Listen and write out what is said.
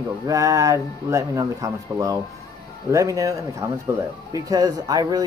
Or bad? Let me know in the comments below. Let me know in the comments below, because I really